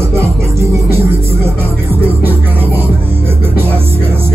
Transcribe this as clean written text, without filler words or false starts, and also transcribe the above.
Там по дюнам улицы на танках прет мой караван. Это классика.